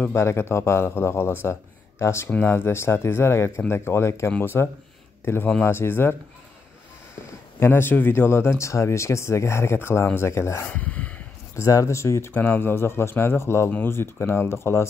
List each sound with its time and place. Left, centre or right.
0.0 s speech: left
7.6 s speech: left
10.7 s a sound: centre
11.5 s speech: left